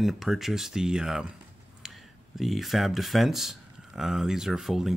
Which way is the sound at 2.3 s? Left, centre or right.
Centre.